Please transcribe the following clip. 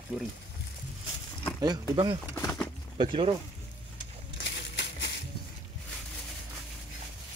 Ayo, timbang ya. Bagi loro.